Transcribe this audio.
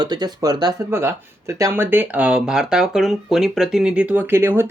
महत्त्वाच्या स्पर्धा असतात बघा, तर त्यामध्ये भारताकडून कोणी प्रतिनिधित्व केले होते?